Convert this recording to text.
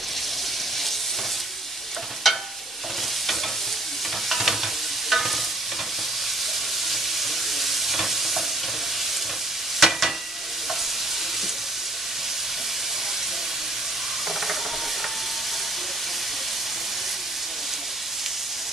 (no speech)